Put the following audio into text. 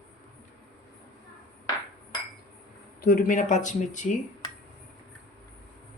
తురిమిన పచ్చిమిర్చి.